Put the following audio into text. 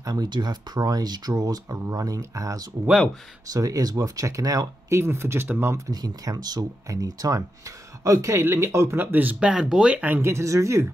And we do have prize draws running as well. So it is worth checking out, even for just a month, and you can cancel anytime. Okay, let me open up this bad boy and get to this review.